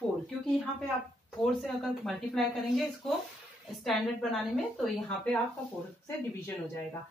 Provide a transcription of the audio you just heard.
4, क्योंकि यहाँ पे आप 4 से अगर मल्टीप्लाई करेंगे इसको स्टैंडर्ड बनाने में तो यहाँ पे आपका 4 से डिवीजन हो जाएगा।